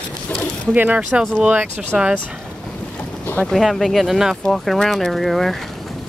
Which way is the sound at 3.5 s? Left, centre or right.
Centre.